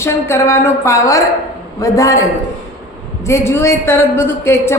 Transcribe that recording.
કરવાનો પાવર વધારે હોય. જે જુએ તરત બધું કેચઅપ.